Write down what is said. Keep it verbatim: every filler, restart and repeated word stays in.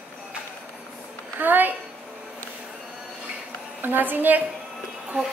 はい、同じね、こ